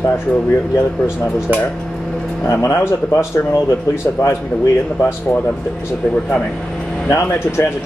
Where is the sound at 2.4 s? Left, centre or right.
Left.